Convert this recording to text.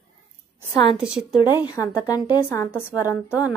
శాంతచిత్తుడై అంతకంటే శాంతస్వరంతో.